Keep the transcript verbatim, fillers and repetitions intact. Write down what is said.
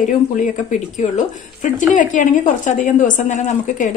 എരിവും പുളിയൊക്കെ പിടിക്കുകയുള്ളൂ. ഫ്രിഡ്ജിൽ വെക്കുകയാണെങ്കിൽ കുറച്ചധികം ദിവസം തന്നെ നമുക്ക് കേട്.